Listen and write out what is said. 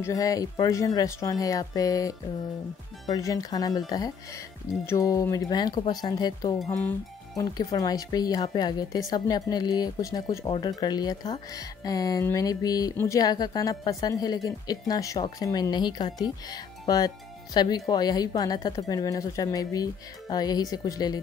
जो है ये पर्शियन रेस्टोरेंट है, यहाँ पे पर्शियन खाना मिलता है जो मेरी बहन को पसंद है, तो हम उनके फरमाइश पे ही यहाँ पे आ गए थे। सब ने अपने लिए कुछ ना कुछ ऑर्डर कर लिया था एंड मैंने भी, मुझे यहाँ का खाना पसंद है लेकिन इतना शौक़ से मैं नहीं खाती, पर सभी को यही पाना था तो फिर मैंने सोचा मैं भी यहीं से कुछ ले लेती।